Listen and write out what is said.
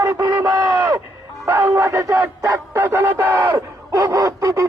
বিনিময়ে বাংলাদেশের ছাত্র জনতার উপস্থিতি।